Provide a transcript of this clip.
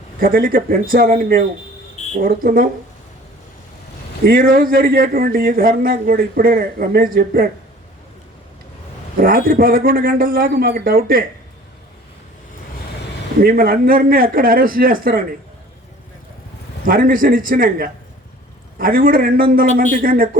కదలిక పెంచాలని మేము కోరుతున్నాం. ఈరోజు జరిగేటువంటి ఈ ధర్నా కూడా ఇప్పుడే రమేష్ చెప్పాడు, రాత్రి 11 గంటల దాకా మాకు డౌటే, మిమ్మల్ని అందరినీ అక్కడ అరెస్ట్ చేస్తారని పర్మిషన్ ఇచ్చినాక, అది కూడా 200 మంది కన్నా ఎక్కువ.